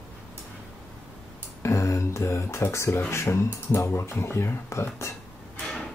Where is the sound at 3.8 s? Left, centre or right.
Left.